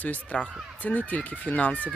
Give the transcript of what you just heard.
Страху. Це не тільки фінансові.